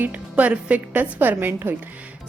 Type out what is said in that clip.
पीठ परफेक्टच फर्मेंट होईल.